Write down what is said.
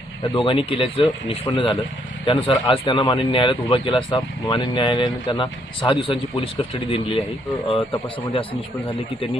या दोघांनी केल्याचं निष्पन्न झालं. त्यानुसार आज त्यांना माननीय न्यायालयात उभा केला असता माननीय न्यायालयाने त्यांना 6 दिवसांची पोलीस कस्टडी दिलेली आहे. तपासामध्ये असं निष्पन्न झाले की त्यांनी.